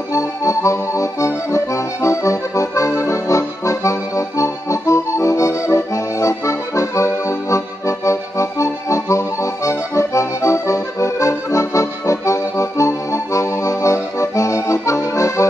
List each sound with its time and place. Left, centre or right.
0.1 s accordion: left